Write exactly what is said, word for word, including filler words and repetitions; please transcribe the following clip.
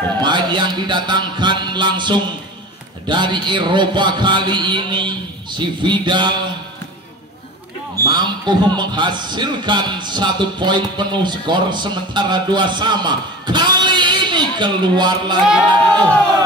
Pemain yang didatangkan langsung dari Eropa kali ini, si Vidal, mampu menghasilkan satu poin penuh, skor sementara dua sama. Kali ini keluar lagi-lagi. Oh.